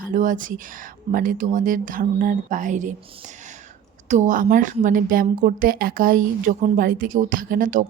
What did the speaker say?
ভালো আছি, মানে তোমাদের ধারণার বাইরে। তো আমার মানে ব্যায়াম করতে একাই, যখন বাড়িতে কেউ থাকে না তখন।